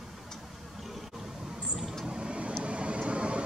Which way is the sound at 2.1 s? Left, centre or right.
Centre.